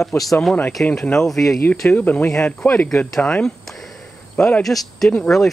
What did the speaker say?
Up with someone I came to know via YouTube, and we had quite a good time, but I just didn't really